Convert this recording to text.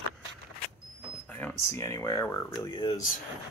I don't see anywhere where it really is.